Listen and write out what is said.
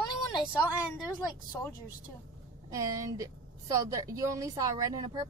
Only one I saw, and there's like soldiers too. And so there, you only saw a red and a purple?